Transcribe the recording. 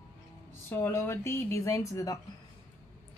So all over the designs இதுதான்.